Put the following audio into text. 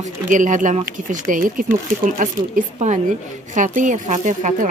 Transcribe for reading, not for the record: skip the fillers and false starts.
ديال هاد la marque كيفاش داير، كيف ما قلت لكم أصل اسباني، خطير خطير خطير.